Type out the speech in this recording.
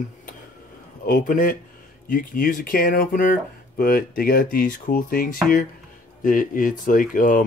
Open it. You can use a can opener, but they got these cool things here that it's like